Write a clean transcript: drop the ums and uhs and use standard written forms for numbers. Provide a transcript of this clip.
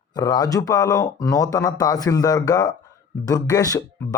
రాజుపాలెం నూతన తహసీల్దార్గా దుర్గేష్.